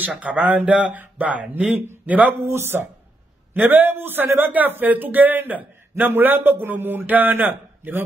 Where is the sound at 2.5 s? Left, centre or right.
Right.